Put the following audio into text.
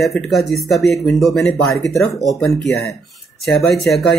Feet का, जिसका भी एक विंडो मैंने बाहर की तरफ ओपन किया है। 6 बाई 6 का।